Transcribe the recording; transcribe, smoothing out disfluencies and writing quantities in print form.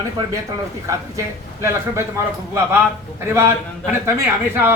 મને પણ 2-3 વર્ષથી ખાતર છે. એટલે લક્ષ્મણભાઈ, તમારો ખૂબ ખૂબ આભાર, ધન્યવાદ. અને તમે હંમેશા.